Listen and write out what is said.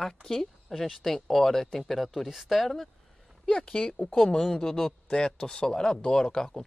Aqui a gente tem hora e temperatura externa e aqui o comando do teto solar. Adoro o carro com